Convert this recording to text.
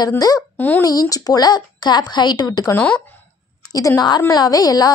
இருந்து 3 இன்ச் போல் gap height விட்டுக்கணும். இது நார்மலாகவே எல்லா